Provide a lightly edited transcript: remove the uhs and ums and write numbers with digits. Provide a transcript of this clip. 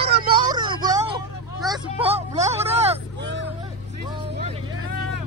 The motor, bro. That's blow it up.